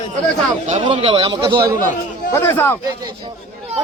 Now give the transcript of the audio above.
কত চাও? আমার কাছে আইবো না। কত চাও?